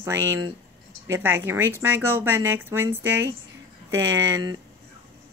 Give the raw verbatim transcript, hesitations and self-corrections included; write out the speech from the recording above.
Explain if I can reach my goal by next Wednesday, then.